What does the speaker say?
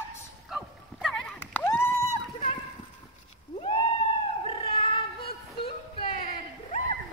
Go! Dawaj, dawaj! Brawo, super! Brawo!